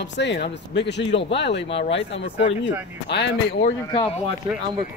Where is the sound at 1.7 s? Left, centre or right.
Left.